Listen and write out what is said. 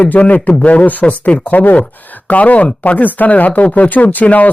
জন্য একটি বড় স্বস্তির খবর, কারণ পাকিস্তানের হাতেও প্রচুর চীনা।